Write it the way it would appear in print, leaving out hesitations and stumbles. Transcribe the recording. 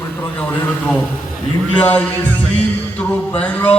ಅವ್ರು ಹೇಳಿದ್ರು, "India is seen through Bangalore."